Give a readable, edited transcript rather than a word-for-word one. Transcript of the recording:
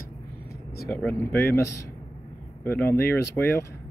It's got written Burmis written on there as well.